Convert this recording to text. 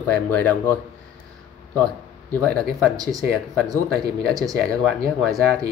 Về 10 đồng thôi. Rồi, như vậy là cái phần chia sẻ, cái phần rút này thì mình đã chia sẻ cho các bạn nhé. Ngoài ra thì.